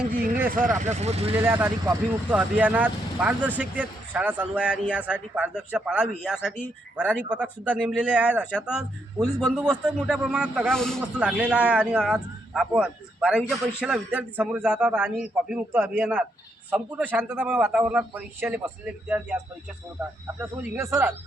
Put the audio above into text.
जी Ingale sir आपल्यासोबत जुळलेले आहेत आणि कॉपीमुक्त अभियानात पारदर्शकतेत शाळा चालू आहे आणि यासाठी पारदर्शकता पाळावी यासाठी भरारी पथकसुद्धा नेमलेले आहेत. अशातच पोलीस बंदोबस्त मोठ्या प्रमाणात तगडा बंदोबस्त लागलेला आहे आणि आज आपण 12वीच्या परीक्षेला विद्यार्थी समोर जातात आणि कॉपीमुक्त अभियानात संपूर्ण शांततामय वातावरणात परीक्षेला बसलेले विद्यार्थी आज परीक्षा सोडतात. आपल्यासोबत इंगळे सर आहेत.